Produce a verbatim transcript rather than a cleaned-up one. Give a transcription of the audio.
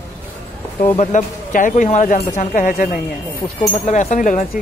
तो मतलब चाहे कोई हमारा जान पहचान का है चाहे नहीं है, उसको मतलब ऐसा नहीं लगना चाहिए।